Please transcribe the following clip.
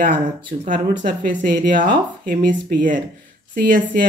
అనొచ్చు. Curved surface area of hemisphere CSA.